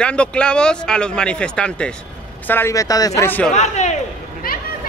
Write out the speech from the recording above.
Tirando clavos a los manifestantes. Esa es la libertad de expresión.